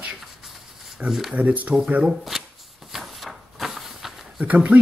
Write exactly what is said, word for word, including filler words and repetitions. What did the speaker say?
And, and its toe pedal. A complete